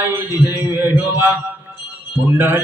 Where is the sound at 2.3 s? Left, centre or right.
Right.